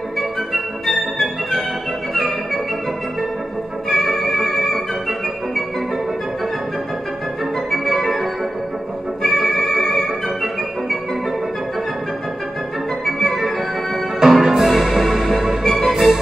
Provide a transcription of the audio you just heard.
(no speech)